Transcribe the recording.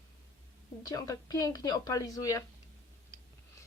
Gdzie on tak pięknie opalizuje.